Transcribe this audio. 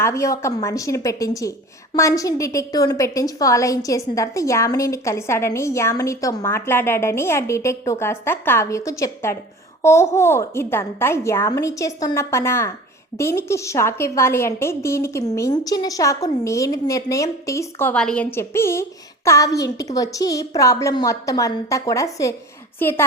కావ్య ఒక మనిషిని పెట్టించి, మనిషిని డిటెక్టివ్ని పెట్టించి ఫాలో చేసిన తర్వాత యామినిని కలిశాడని, యామినితో మాట్లాడాడని ఆ డిటెక్టివ్ కాస్త కావ్యకు చెప్తాడు. ఓహో, ఇదంతా యామిని చేస్తున్న పనా, దీనికి షాక్ ఇవ్వాలి అంటే దీనికి మించిన షాకు నేను నిర్ణయం తీసుకోవాలి అని చెప్పి కావ్య ఇంటికి వచ్చి ప్రాబ్లం మొత్తం అంతా కూడా సీత.